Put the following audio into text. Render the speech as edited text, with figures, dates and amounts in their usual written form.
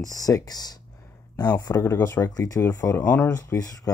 6. Now, photo goes directly to their photo owners. Please subscribe.